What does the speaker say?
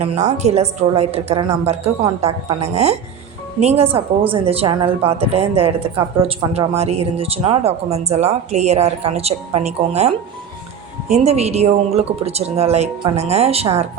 வேணும்னா கீழே ஸ்க்ரோல் ஆகிட்டு இருக்கிற நம்பருக்கு காண்டாக்ட் பண்ணுங்கள். நீங்கள் சப்போஸ் இந்த சேனல் பார்த்துட்டு இந்த இடத்துக்கு அப்ரோச் பண்ணுற மாதிரி இருந்துச்சுன்னா டாக்குமெண்ட்ஸ் எல்லாம் கிளியராக இருக்கான்னு செக் பண்ணிக்கோங்க. இந்த வீடியோ உங்களுக்கு பிடிச்சிருந்தா லைக் பண்ணுங்கள், ஷேர்.